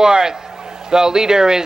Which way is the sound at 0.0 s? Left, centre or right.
Centre.